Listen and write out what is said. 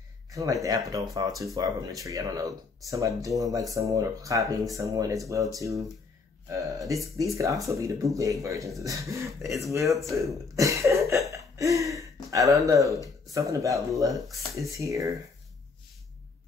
Kind of like the apple don't fall too far from the tree. I don't know. Somebody doing like someone or copying someone as well too. These could also be the bootleg versions as well too. I don't know. Something about Lux is here.